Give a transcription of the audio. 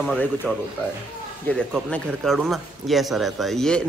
मज़ा ही कुछ और होता है। ये देखो अपने घर का आड़ू ना, ये ऐसा रहता है, ये।